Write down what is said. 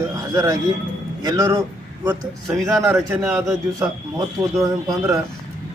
ಹಾಜರಾಗಿ ಎಲ್ಲರೂ ಇವತ್ತು ಸಂವಿಧಾನ ರಚನೆ ಆದ ದಿವಸ ಮಹತ್ವದ್ದು ಏನಪ್ಪ ಅಂದ್ರೆ.